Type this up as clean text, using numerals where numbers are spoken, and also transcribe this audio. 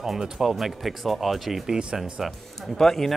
On the 12 megapixel RGB sensor. But you